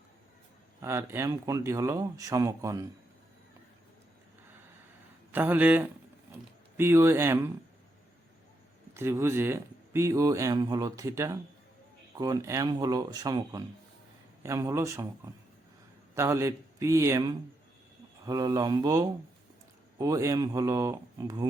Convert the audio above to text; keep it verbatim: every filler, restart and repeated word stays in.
আর M কোণটি হলো সমকোণ। তাহলে পিওএম ত্রিভুজে পিওএম হলো থিটা কোণ, এম হলো সমকোণ, এম হলো সমকোণ। তাহলে পিএম হলো লম্ব, ও এম হলো ভূমি।